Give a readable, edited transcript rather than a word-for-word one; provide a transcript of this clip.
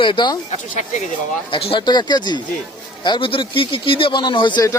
এটা 160 টাকা কেজি বাবা। 160 টাকা কেজি। জি। এর ভিতরে কি কি কি দিয়ে বানানো হয়েছে এটা?